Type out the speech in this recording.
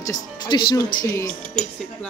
Just traditional tea. Basic black.